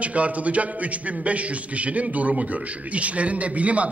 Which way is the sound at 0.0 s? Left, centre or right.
Right.